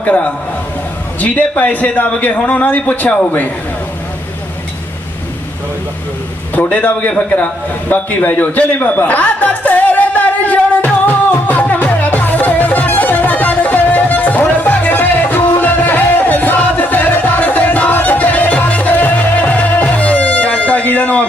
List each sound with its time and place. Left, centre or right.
0.0 s a man's voice: centre
6.5 s a man's voice: centre
7.3 s a sound: centre